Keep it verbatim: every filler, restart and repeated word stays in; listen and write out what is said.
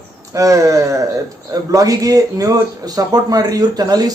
ಬ್ಲಾಗಿಗೆ ನೀವು ಸಪೋರ್ಟ್ ಮಾಡ್ರಿ, ಇವ್ರ ಚಾನಲಿಗೆ.